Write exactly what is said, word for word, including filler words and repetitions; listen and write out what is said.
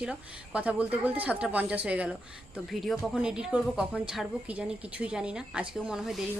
কথা বলতে বলতে সাতটা পঞ্চাশ হয়ে গেল। তো ভিডিও কখন এডিট করব, কখন ছাড়বো কি জানি, কিছুই জানি না। আজকেও মনে হয় দেরি।